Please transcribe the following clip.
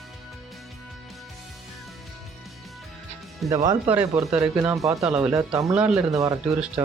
இந்த வால்பாறையை பொறுத்த வரைக்கும் நான் பார்த்த அளவில் தமிழ்நாட்டில் இருந்து வர டூரிஸ்ட்டை